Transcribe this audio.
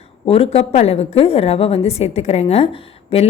1 cup அளவுக்கு ரவை வந்து சேர்த்துக்கிறேங்க. வெள்ளை.